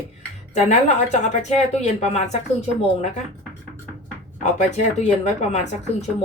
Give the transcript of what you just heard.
จากนั้นเราจะเอาไปแช่ตู้เย็นประมาณสักครึ่งชั่วโมงนะคะ เอาไปแช่ตู้เย็นไว้ประมาณสักครึ่งชั่วโมง